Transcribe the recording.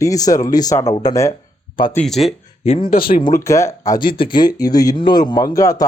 Teaser release ஆன உடனே பற்றிக்கிச்சு. Industry முழுக்க அஜித்துக்கு இது இன்னொரு மங்காத்தா.